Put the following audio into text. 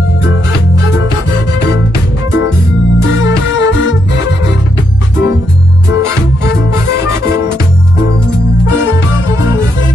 (no speech)